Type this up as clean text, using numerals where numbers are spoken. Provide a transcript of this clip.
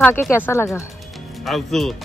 खा के कैसा लगा?